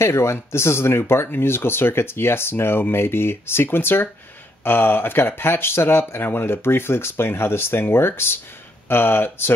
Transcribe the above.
Hey everyone, this is the new Barton Musical Circuits Yes, No, Maybe sequencer. I've got a patch set up and I wanted to briefly explain how this thing works. So